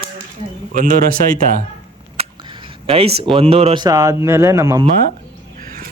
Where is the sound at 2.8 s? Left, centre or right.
Right.